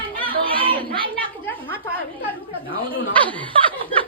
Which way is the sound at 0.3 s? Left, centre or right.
Centre.